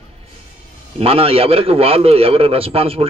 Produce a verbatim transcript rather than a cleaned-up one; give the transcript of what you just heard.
మన ఎవరికి వాళ్ళు ఎవరి రెస్పాన్సిబిలిటీ.